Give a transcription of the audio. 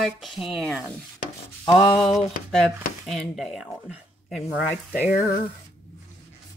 I can, all up and down. And right there.